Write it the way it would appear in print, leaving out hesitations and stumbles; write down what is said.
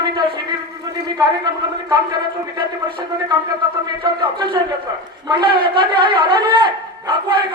मी त्या शिबिरमध्ये मी कार्यक्रमामध्ये काम करायचो, विद्यार्थी परिषदमध्ये काम करत असताना मी याच्यावरती ऑब्जेक्शन घेतलं. म्हणलं, एखादी आई अडाणी आहे, दाखवा.